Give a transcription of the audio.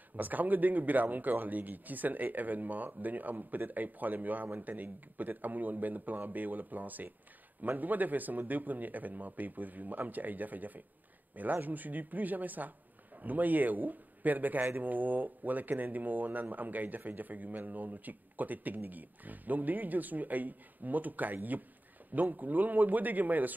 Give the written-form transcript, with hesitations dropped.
Parce que xam nga, dégg nga Bira mu ngi koy wax léegi ci seen ay événements, dañu am peut-être ay problèmes yoo xamante ne peut-être amuñu woon benn plan B wala plan C. Man bi ma defee sama deux premiers événements pay-per-view, ma am ci ay jafe-jafe, mais là je me suis dit: plus jamais ça. Du ma yeewu Père Bécaye di ma woo wala keneen di ma woo naan ma am nga ay jafe-jafe yu mel noonu ci côté technique yi. Donc dañuy jël suñu ay motukaay yëpp. Donc loolu mooy boo déggee may la.